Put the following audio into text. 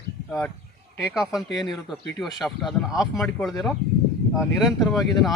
Take off ಅಂತ ಏನಿರುತ್ತೋ PTO shaft, ಅದನ್ನು of ಮಾಡಿಕೊಳ್ಳದಿರೋ ನಿರಂತರವಾಗಿ ಇದನ್ನು.